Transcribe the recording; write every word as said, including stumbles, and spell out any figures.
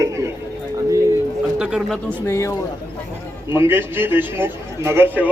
आम्ही अंतकरणातून स्नेही आहोत. मंगेशजी देशमुख, नगरसेवक.